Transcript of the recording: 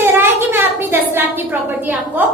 दे रहा है कि मैं अपनी 10 लाख की प्रॉपर्टी आपको।